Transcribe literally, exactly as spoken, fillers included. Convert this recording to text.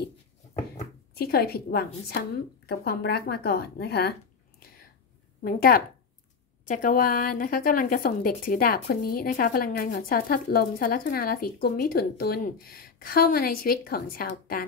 ต ที่เคยผิดหวังช้ำกับความรักมาก่อนนะคะ เหมือนกับ จักรวาลนะคะกำลังจะส่งเด็กถือดาบคนนี้นะคะ พลังงานของชาวธาตุลมชาวลัคนาราศีกุมมิถุนตุลเข้ามาในชีวิตของชาวกัน